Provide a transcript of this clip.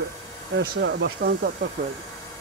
Essere abbastanza per quello.